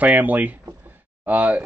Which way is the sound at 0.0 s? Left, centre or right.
Right.